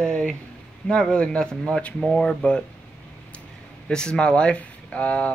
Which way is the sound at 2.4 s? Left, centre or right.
Left.